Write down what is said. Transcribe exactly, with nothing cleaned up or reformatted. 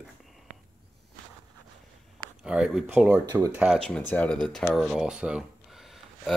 All right, we pulled our two attachments out of the turret also.